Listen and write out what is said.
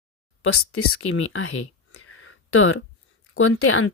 35 किमी आहे. तर कोणते अंतर?